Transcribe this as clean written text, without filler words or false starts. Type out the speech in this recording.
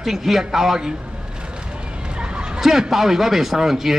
进去啊狗仔鱼。这个鲍鱼我卖3份一个。